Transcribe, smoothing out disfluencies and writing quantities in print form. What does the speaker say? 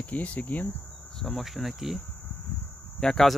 Aqui, seguindo, só mostrando aqui. Tem a casa.